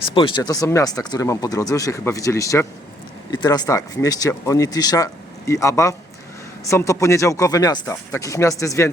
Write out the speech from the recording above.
Spójrzcie, to są miasta, które mam po drodze, już je chyba widzieliście. I teraz tak, w mieście Onitsha i Aba są to poniedziałkowe miasta. Takich miast jest więcej.